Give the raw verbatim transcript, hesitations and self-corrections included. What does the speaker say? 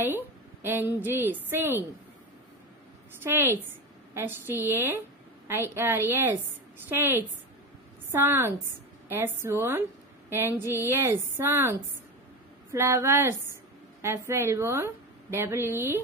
I N G sing. Stairs S T A I R S stairs. Songs S O N G S songs. Flowers F L O W E.